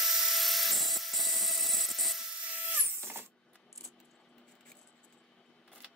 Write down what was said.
(no speech)